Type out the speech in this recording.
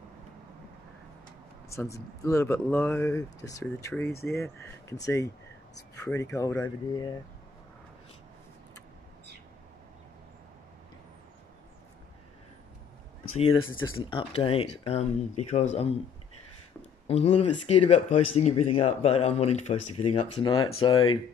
Sun's a little bit low, just through the trees there. You can see it's pretty cold over there. So yeah, this is just an update because I'm a little bit scared about posting everything up, but I'm wanting to post everything up tonight, so.